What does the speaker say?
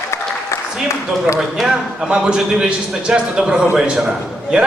Всім доброго дня, а мабуть, вже дивлячись на час, то доброго вечора. Я